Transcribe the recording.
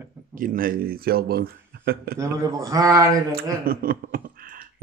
ກິນໃຫ້ສ່ຽວເບິ່ງ. ແຕ່ມັນກໍບັກຫ່ານີ້ແຫຼະ.